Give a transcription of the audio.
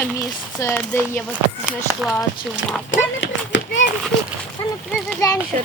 Місце, де Єва знайшла цю мапу. Пане президенту, пане президенту.